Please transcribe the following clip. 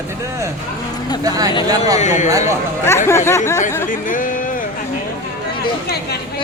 เด้อ แต่อ้ายนี่แล่นรอบโดมหลายรอบแล้ว ไปสุรินทร์เด้อ